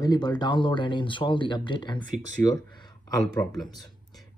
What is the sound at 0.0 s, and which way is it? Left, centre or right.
Speech, centre.